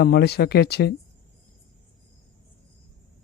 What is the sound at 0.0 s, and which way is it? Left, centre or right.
Speech, left.